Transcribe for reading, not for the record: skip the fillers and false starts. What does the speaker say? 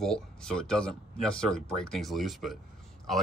So it doesn't necessarily break things loose, but I like